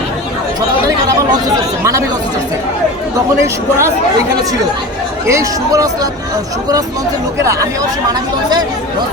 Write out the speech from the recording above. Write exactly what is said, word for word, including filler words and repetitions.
সতেরো তারিখ ওরা আবার লঞ্চে চড়ছে, মানাবি লঞ্চে চড়ছে। তখন এই শুভরাজ এইখানে ছিল। এই শুভরাজ শুভরাজ লঞ্চের লোকেরা, আমি অবশ্যই মানাবি লঞ্চে।